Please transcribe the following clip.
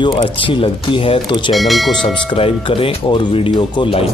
अच्छी लगती है तो चैनल को सब्सक्राइब करें और वीडियो को लाइक।